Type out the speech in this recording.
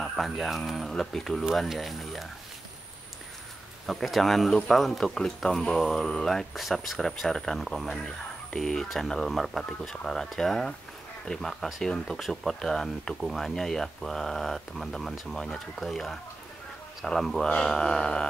Panjang lebih duluan ya ini ya. Oke, jangan lupa untuk klik tombol like, subscribe, share, dan komen ya di channel Merpatiku Sokaraja. Terima kasih untuk support dan dukungannya ya buat teman-teman semuanya juga ya. Salam buat